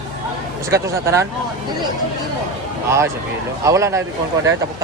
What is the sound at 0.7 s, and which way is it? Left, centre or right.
Speech, centre.